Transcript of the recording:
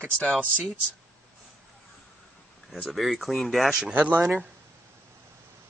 Style seats. It has a very clean dash and headliner.